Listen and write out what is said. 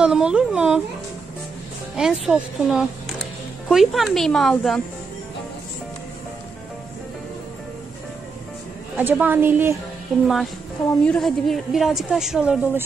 Alalım olur mu? En softunu. Koyu pembeyi mi aldın? Acaba neli bunlar? Tamam yürü hadi birazcık daha şuraları dolaşalım.